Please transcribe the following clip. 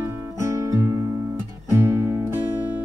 (no speech)